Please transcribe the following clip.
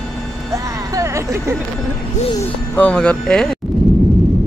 Oh my god, eh.